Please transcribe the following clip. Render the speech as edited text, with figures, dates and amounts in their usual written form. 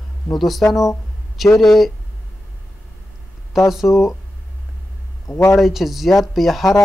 نو دوستانو، چیرې تاسو غواړئ چې زیات په هره.